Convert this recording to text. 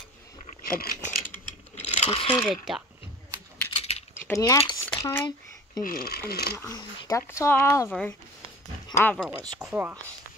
But so did Duck. But next time Duck saw Oliver, Oliver was cross.